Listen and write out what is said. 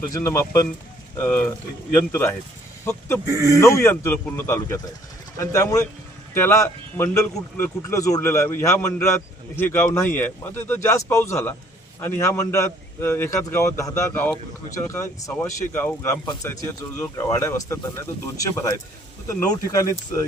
पर्जन्यमापन यंत्र आहेत. फक्त 9 यंत्र पूर्ण तालुक्यात आहेत आणि त्यामुळे त्याला मंडळ कुठलं कुठलं जोडलेलं आहे, ह्या मंडळात हे गाव नाही आहे. मात्र इथं जास्त पाऊस झाला आणि ह्या मंडळात एकाच गावात 10-10 गावात विचार करा, 125 गाव ग्रामपंचायती आहेत, जवळजवळ वाड्या वस्त्यात धरल्या तर 200 भर आहेत, तर 9 ठिकाणीच.